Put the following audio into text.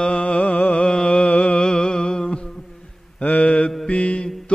Επί.